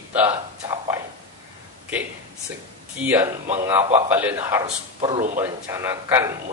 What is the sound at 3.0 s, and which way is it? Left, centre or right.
A man's voice, centre.